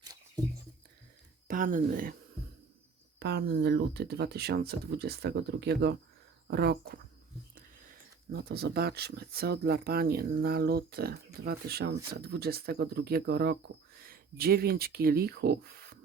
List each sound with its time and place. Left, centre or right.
1.5 s speech: right
3.2 s speech: right
8.3 s speech: right